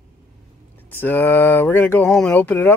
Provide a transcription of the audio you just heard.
We're going to go home and open it up.